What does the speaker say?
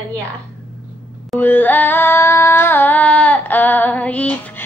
Yeah. Life.